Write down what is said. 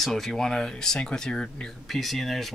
So if you want to sync with your PC in there, just